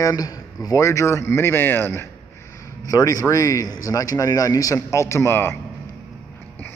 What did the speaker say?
Voyager minivan. 33 is a 1999 Nissan Altima.